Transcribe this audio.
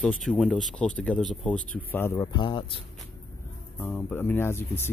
Those two windows close together as opposed to farther apart. But I mean, as you can see,